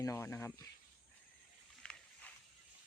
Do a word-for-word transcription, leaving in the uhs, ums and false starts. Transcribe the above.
นอนนะครับ